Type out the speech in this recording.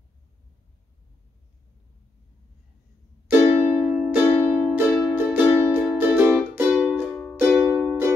(no speech)